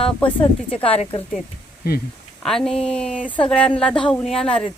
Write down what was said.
पसंतीचे कार्यकर्ते आहेत आणि सगळ्यांना धावून येणार आहेत.